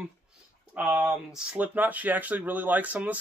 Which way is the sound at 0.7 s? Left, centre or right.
Right.